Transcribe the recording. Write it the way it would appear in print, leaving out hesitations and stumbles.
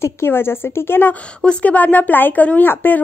की वजह से, ठीक है ना। उसके बाद मैं अप्लाई करूँ यहाँ पे।